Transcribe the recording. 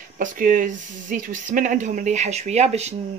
Parce que الزيت والسمن عندهم الريحة شوية باش.